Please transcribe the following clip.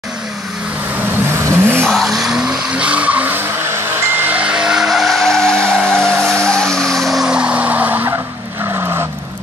(no speech)